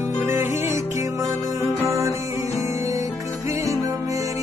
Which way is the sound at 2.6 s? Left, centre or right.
Right.